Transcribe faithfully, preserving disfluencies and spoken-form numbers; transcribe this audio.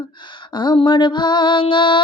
আমার ভাঙা।